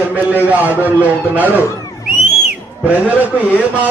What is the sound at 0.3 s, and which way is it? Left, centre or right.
A man's voice, centre.